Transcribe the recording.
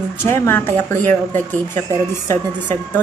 Jema, kaya player of the game siya, pero deserve na deserve to.